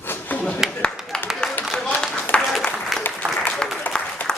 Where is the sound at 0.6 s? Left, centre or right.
Centre.